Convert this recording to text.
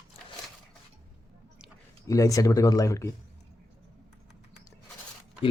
ಇಲ್ಲಿ 5 ಸೆಂಟಿಮೀಟರ್ಗೆ ಒಂದು ಲೈನ್ ಹೊಡ್ಕಿ. ಇಲ್ಲಿ.